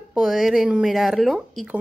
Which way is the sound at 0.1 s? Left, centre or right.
Centre.